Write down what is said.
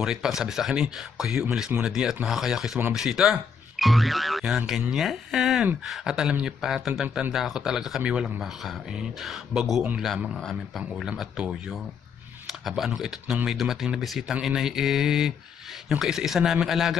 Right pa, sabi sa akin eh, kayo umalis muna din at nakakaya kayo sa mga bisita. Yan, ganyan. At alam niyo pa, tandang-tanda ako talaga kami walang makain. Bagoong lamang ang aming pangulam at toyo. Aba, ano ito nung may dumating na bisitang inay eh. Yung kaisa-isa naming alaga.